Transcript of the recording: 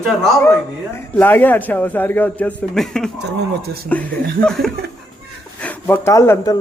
రావురా ఇది. లాగే హర్ష, ఒకసారిగా వచ్చేస్తుంది. చర్మం వచ్చేస్తుంది అంటే. మా కాళ్ళు అంతా.